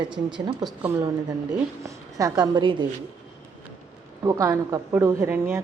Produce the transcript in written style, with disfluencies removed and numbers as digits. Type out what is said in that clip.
రచించిన పుస్తకంలోనిదండి శాకంబరీదేవి. ఒకానొకప్పుడు.